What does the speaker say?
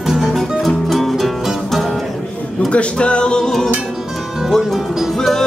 No castelo foi um cruzeiro.